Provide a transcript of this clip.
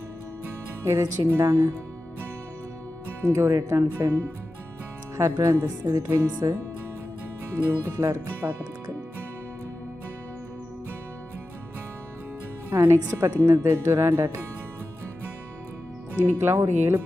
இது சிண்டாங்க. இங்கே ஒரு எட்டர்னல் ஃப்ளேம் ஹெர்பரந்தஸ், இது ட்வின்ஸு, பியூட்டிஃபுல்லாக இருக்குது பார்க்குறதுக்கு. நெக்ஸ்ட்டு பார்த்திங்கன்னா இது டுராண்டாட். இன்றைக்கெலாம் ஒரு 7.